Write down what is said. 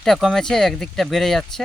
কমেছে, একদিকটা বেড়ে যাচ্ছে।